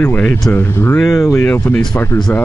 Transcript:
Freeway to really open these fuckers up.